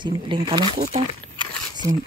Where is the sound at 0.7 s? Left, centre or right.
Centre.